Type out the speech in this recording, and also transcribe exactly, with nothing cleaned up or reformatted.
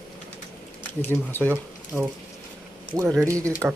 Easy ମହାଶୟ ଆଉ ପୁରା ରେଡ଼ି ହେଇକିରି।